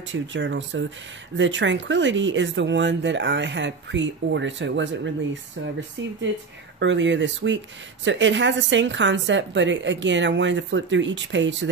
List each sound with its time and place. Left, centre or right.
0.1 s speech: right
6.8 s speech: right